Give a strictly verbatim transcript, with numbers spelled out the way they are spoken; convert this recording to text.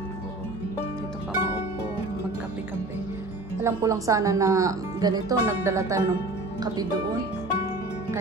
Oh, dito ka maupo, magkape-kape. Alam ko lang sana na ganito, nagdala tayo ng kape doon.